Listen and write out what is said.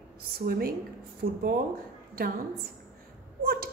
Swimming, football, dance? What